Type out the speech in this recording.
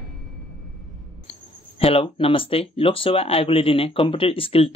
Hello, namaste. Lok Sewa Ayogले दिने computer skill.